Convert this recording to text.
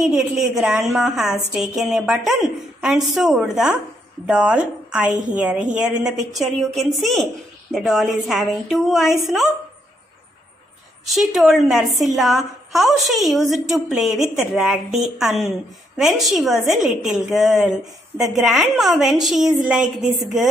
Immediately grandma has taken a button and sewed the doll eye here. Here in the picture you can see the doll is having two eyes, no? She told Marcella how she used to play with Raggedy Ann when she was a little girl. The grandma, when she is like this girl,